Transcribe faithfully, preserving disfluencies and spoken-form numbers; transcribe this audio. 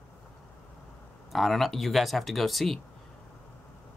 I don't know. You guys have to go see.